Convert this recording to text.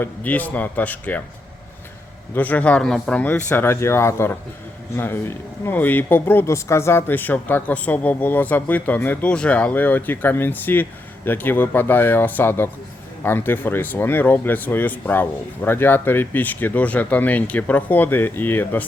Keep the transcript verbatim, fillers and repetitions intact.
Дійсно Ташкент. Дуже гарно промився радіатор. Ну і по бруду сказати, щоб так особо було забито, не дуже, але оті камінці, які випадає осадок антифриз, вони роблять свою справу. В радіаторі пічки дуже тоненькі проходи і.